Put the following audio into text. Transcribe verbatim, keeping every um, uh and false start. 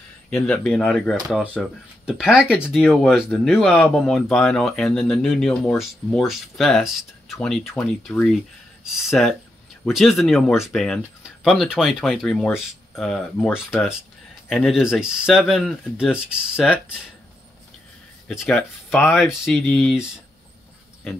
Ended up being autographed also. The package deal was the new album on vinyl and then the new Neal Morse, Morse Fest twenty twenty-three set, which is the Neal Morse Band from the twenty twenty-three Morse, uh, Morse Fest. And it is a seven disc set. It's got five C Ds and